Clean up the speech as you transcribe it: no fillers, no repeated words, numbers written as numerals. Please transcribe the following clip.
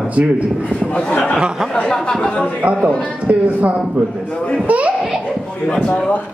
10時。あと13分です。